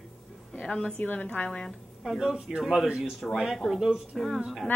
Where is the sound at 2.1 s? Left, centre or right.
Centre.